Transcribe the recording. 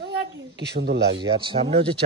কি সুন্দর লাগছে। আর সামনে হচ্ছে।